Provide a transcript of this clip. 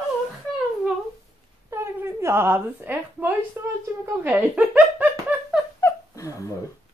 Oh, wat gaaf man. Ja, dat is echt het mooiste wat je me kan geven. Ja, leuk.